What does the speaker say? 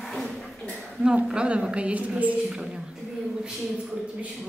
Но, правда, пока есть у нас с этим проблемы. Тебе вообще не скоро, тебе.